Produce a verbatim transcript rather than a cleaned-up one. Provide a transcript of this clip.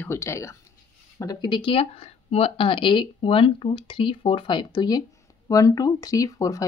हो जाएगा। मतलब कि देखिएगा एक one two three four five, तो ये one two three four five.